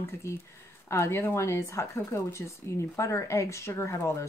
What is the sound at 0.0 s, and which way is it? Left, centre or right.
Speech, left.